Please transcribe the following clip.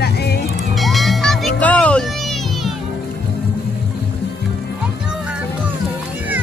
Nicole!